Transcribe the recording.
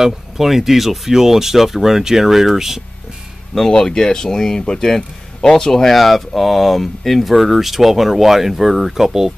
Plenty of diesel fuel and stuff to run the generators. Not a lot of gasoline, but then also have inverters, 1200 watt inverter, a couple.